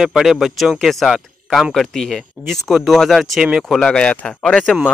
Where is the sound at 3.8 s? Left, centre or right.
Centre.